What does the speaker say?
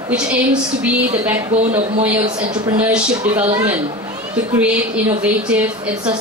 Which aims to be the backbone of Moyog's entrepreneurship development to create innovative and